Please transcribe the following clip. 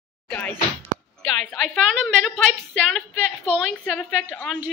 Guys, I found a metal pipe sound effect, falling sound effect onto.